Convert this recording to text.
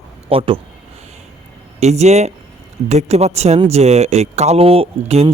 Auto. এই যে দেখতে পাচ্ছেন যে এই কালো গেঞ্জি।